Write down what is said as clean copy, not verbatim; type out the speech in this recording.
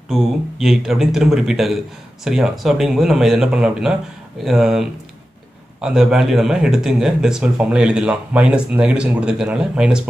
2 8 அப்படின்னு திரும்ப ரிப்பீட் ஆகுது. சரியா? ஸோ அப்படிங்கும்போது நம்ம இதை என்ன பண்ணலாம் அப்படின்னா அந்த வேல்யூ நம்ம எடுத்து இங்கே டெசிமல் ஃபார்மில் எழுதிடலாம். Minus negative sign கொடுத்துருக்கனால minus.